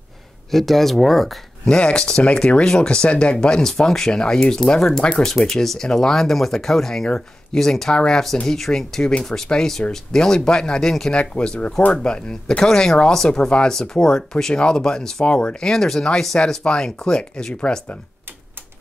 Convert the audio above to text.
It does work. Next, to make the original cassette deck buttons function, I used levered microswitches and aligned them with a coat hanger using tie wraps and heat shrink tubing for spacers. The only button I didn't connect was the record button. The coat hanger also provides support, pushing all the buttons forward, and there's a nice satisfying click as you press them.